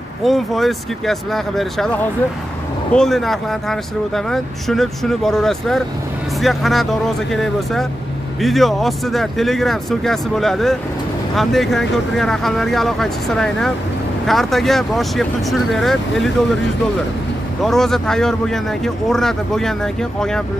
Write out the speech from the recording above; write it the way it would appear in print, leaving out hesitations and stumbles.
10% скидка si bilan qilib berishadi. Hozir полный narxlarni tanishtirib o'taman. Tushunib boraverasizlar. Sizga qanaqa darvoza kerak bo'lsa, video ostida Telegram ссылка si bo'ladi. Hamda ekranga ko'rib turgan raqamlarga aloqaga chiqsalaring ham kartaga boshiga pul tushirib berib, 50 dollar, 100 dollar. Darvoza tayyor bo'lgandan keyin, o'rnatib bo'lgandan keyin qolgan pulni.